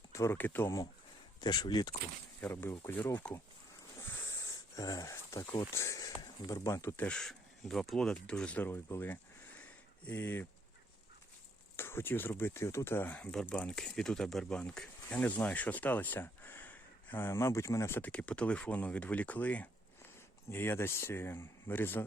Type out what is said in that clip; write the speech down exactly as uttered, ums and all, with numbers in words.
Два роки тому теж влітку я робив окуліровку. Е, так от, Бербанк тут теж два плода дуже здорові були. І хотів зробити отут Бербанк і тут Бербанк. Я не знаю, що сталося. Е, мабуть, мене все-таки по телефону відволікли. І я десь е,